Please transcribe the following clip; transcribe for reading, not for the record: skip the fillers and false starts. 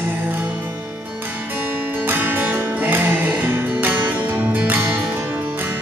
Yeah.